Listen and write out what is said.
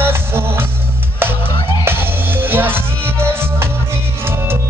Y así descubrí.